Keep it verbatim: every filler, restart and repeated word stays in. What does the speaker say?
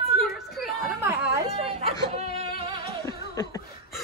Tears coming out of my eyes right now.